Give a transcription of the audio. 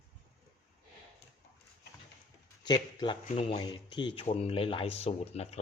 7 หลักหน่วยที่ชนหลายๆสูตรนะค